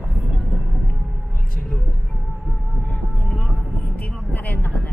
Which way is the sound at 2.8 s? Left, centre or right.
Left.